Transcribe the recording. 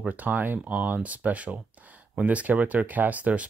Over time on special. When this character casts their